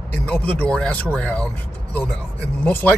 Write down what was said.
And open the door and ask around, they'll know. And most likely